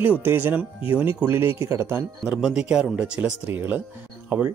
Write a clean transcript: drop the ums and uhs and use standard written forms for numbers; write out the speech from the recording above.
ഉത്തേജനം യോനിക്കുള്ളിലേക്ക് കടത്താൻ നിർബന്ധിക്കാറുണ്ട് ചില സ്ത്രീകൾ. അവൾ.